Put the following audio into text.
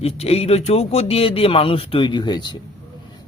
এইগুলো চৌকো দিয়ে দিয়ে মানুষ তৈরি হয়েছে।